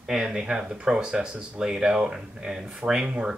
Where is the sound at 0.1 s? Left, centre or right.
Centre.